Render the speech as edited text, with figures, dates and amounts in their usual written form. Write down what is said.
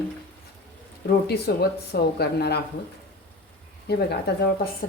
रोटीसोबत सर्व करणार आहोत. हे बघा, आता जवळपास.